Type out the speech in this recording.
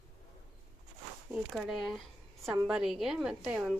ಈ ಕಡೆ ಸಾಂಬಾರಿಗೆ ಮತ್ತು ಒಂದು.